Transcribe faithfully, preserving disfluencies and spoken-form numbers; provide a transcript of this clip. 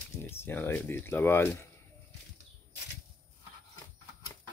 Iniciando aí o dia de trabalho.